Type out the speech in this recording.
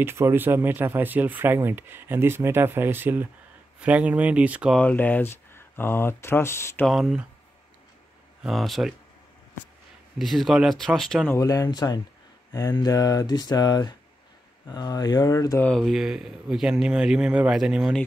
It produces a metaphyseal fragment, and this metaphyseal fragment is called as Thurston, this is called as Thurston Holland sign. And here we can remember by the mnemonic.